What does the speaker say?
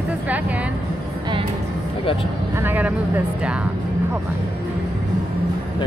This back in, and I got you. And I gotta move this down. Hold on.